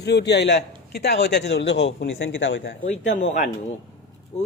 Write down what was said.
উঠি আইলা, কিতা কইতা আছে জলদি কও, শুনিছেন কিতা কইতা? কইতাম অখানউ, অউ